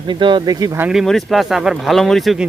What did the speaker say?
আপনি তো দেখি ভাঙড়ি মরিচ প্লাস আবার ভালো মরিচও।